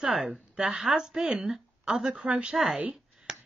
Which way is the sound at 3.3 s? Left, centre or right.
Centre.